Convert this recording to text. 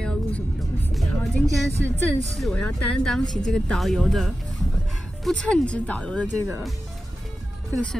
要录什么东西。然后今天是正式我要担当起这个导游的不称职导游的这个身。